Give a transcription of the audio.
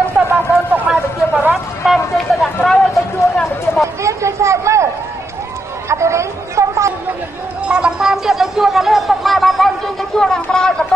សូមបងប្អូនពុកម៉ែប្រជាពលរដ្ឋបងអញ្ជើញទៅខាងក្រៅហើយទៅជួរខាងប្រជាពលរដ្ឋវាជួយឆែកមើលអតិរីសូមថាមកបន្ថែមទៀតទៅជួរខាងនេះពុកម៉ែបងប្អូនអញ្ជើញទៅជួរខាងក្រោយ។